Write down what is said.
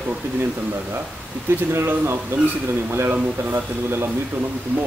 ಹೊರಟಿದ್ದೀನಿ ಅಂತಂದಾಗ, ಇತ್ತೀಚಿನ ದಿನಗಳಲ್ಲಿ ನಾವು ಗಮನಿಸಿದ್ರೆ ನೀವು ಮಲಯಾಳಂ, ಕನ್ನಡ, ತೆಲುಗುಲೆಲ್ಲ ಮೀಟು ಅನ್ನೋದು ತುಂಬ.